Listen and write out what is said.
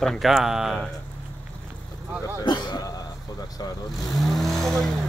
Trencar. Fot accelerons.